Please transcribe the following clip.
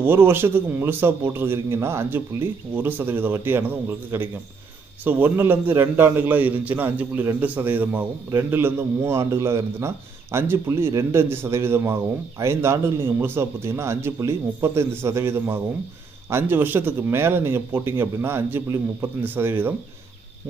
ஒரு வருஷத்துக்கு முழுசாக போட்டிருக்கிறீங்கன்னா 5.1% வட்டியானது உங்களுக்கு கிடைக்கும். ஸோ 1லேருந்து 2 ஆண்டுகளாக இருந்துச்சுன்னா 5.2%ஆகவும், 2லேருந்து 3 ஆண்டுகளாக இருந்துச்சுன்னா 5.25%ஆகவும், 5 ஆண்டுகள் நீங்கள் முழுசாக போட்டிங்கன்னா 5.35%ஆகவும், 5 வருஷத்துக்கு மேலே நீங்கள் போட்டிங்க அப்படின்னா 5.35%.